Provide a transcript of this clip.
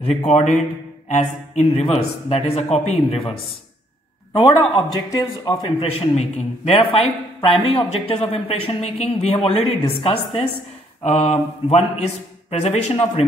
Recorded as in reverse, that is a copy in reverse. Now, what are objectives of impression making? There are five primary objectives of impression making. We have already discussed this. One is preservation of